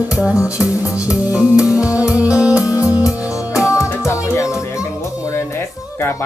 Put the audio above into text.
Toàn chuyện trên mây. Rồi mình test xong cái dàn nội địa Kenwood model SK3.